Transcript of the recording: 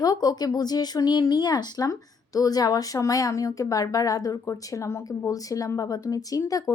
হোক, ওকে বুঝিয়ে শুনিয়ে নিয়ে আসলাম। তো যাওয়ার সময় আমি ওকে বারবার আদর করছিলাম, ওকে বলছিলাম বাবা তুমি চিন্তা করো।